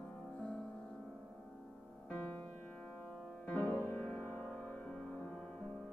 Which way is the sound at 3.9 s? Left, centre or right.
Left.